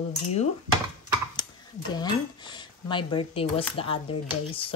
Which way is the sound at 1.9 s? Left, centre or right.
Centre.